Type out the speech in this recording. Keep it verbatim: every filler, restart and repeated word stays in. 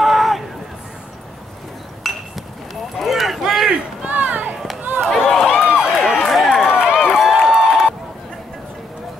Three.